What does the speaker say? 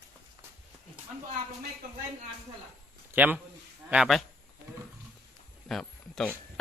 มันบ่อาบลงแม่ต้องเล่นอาบเท่าไหร่ แจมอาบไป นะครับต้อง